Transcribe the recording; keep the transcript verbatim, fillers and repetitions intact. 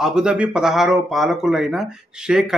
Abu Dhabi పదహారవ పాలకులైన షేక్.